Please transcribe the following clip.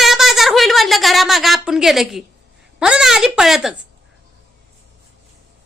बाजार होईल म्हणलं घरामागं आपण गेलं की, म्हणून आली पळतच.